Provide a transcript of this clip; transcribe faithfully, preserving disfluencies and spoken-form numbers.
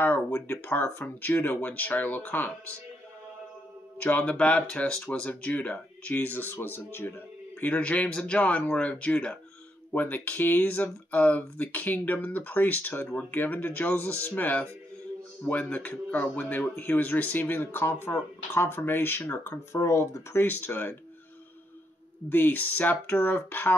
Would depart from Judah when Shiloh comes. John the Baptist was of Judah. Jesus was of Judah. Peter, James, and John were of Judah. When the keys of, of the kingdom and the priesthood were given to Joseph Smith, when the uh, when they, he was receiving the confir- confirmation or conferral of the priesthood, the scepter of power.